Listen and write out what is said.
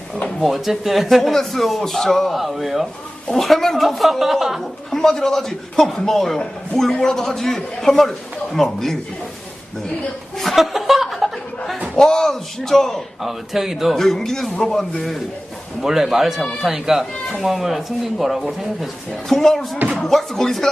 뭐 어쨌든. 서운했어요, 진짜. 아, 왜요? 뭐 할 말이 없어요. 뭐 한마디라도 하지. 형 고마워요. 뭐 이런 거라도 하지. 할 말 없니? 그래서 네. 와, 진짜. 아, 태형이도 내가 용기 내서 물어봤는데. 원래 말을 잘 못하니까 속마음을 숨긴 거라고 생각해 주세요. 속마음을 숨긴 게 뭐가 있어 거기.